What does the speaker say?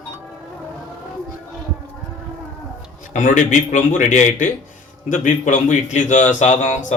நம்மளுடைய பீஃப் குழம்பு ரெடி ஆகிட்டு, இந்த பீஃப் குழம்பு இட்லி, சாதம்,